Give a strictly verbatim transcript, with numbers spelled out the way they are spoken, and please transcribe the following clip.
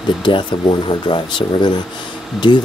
the death of one hard drive. So we're gonna do